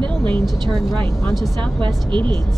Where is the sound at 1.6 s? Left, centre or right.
Right.